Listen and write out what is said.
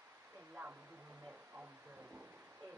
Tes larmes de nous mettre en deuil. Et